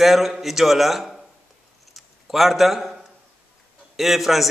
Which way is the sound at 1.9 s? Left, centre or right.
Centre.